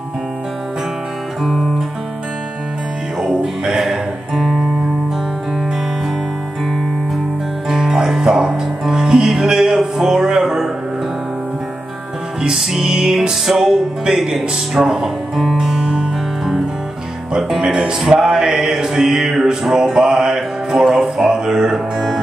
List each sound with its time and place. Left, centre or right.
1.4 s music: centre
3.2 s music: centre
7.7 s music: centre
12.8 s music: centre